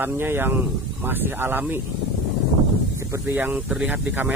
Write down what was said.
Alamnya yang masih alami seperti yang terlihat di kamera.